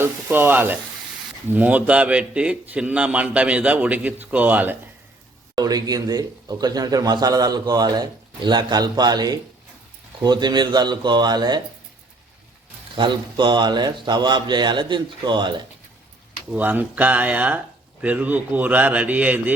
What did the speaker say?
కలుపుకోవాలి. మూత పెట్టి చిన్న మంట మీద ఉడికించుకోవాలి. ఉడికింది. ఒక చెంచా మసాలా చల్లుకోవాలి. ఇలా కలపాలి. కొత్తిమీర చల్లుకోవాలి. కలుపుకోవాలి. స్టవ్ ఆఫ్ చేయాలి, దించుకోవాలి. వంకాయ పెరుగు కూర రెడీ అయింది.